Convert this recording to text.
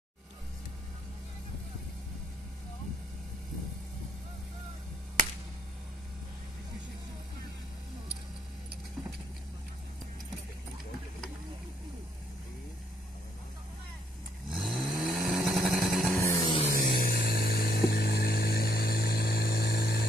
(no speech)